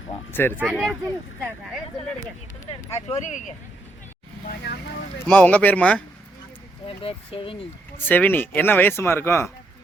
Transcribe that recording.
சரி சரி. அம்மா உங்கள் பேருமா? என் பேர் செவினி. செவினி. என்ன வயசுமா இருக்கும்?